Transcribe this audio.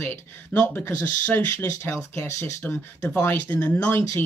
Not because a socialist healthcare system devised in the